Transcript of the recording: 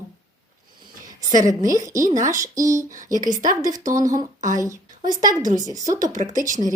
Серед них і наш І, який став дифтонгом ай. Ось так, друзі, суто практичне.